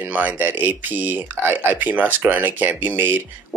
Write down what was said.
In mind that IP Masquerena can't be made.